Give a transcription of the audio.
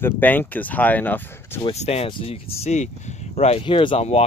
The bank is high enough to withstand. So you can see right here as I'm walking.